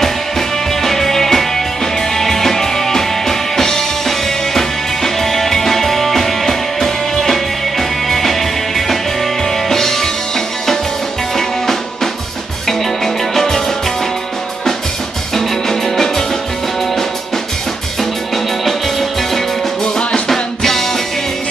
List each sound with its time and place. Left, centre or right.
0.8 s music: centre
15.3 s music: centre
18.3 s music: centre
19.8 s music: left
20.2 s music: centre